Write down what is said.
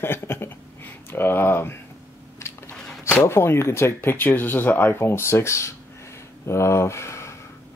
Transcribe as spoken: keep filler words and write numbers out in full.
um, cell phone, you can take pictures. This is an iPhone six. Uh,